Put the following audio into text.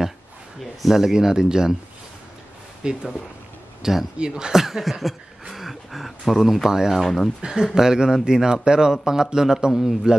Yes. Lalagay natin dyan. Dito. Dyan. Yun. Marunong pa kaya ako nun. Tagal ko nang pero pangatlo na tong vlog.